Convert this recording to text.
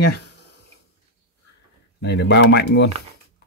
Nha. Này để bao mạnh luôn.